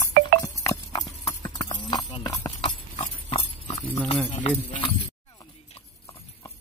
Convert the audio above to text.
میں اگے۔